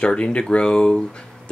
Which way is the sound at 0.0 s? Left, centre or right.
Left.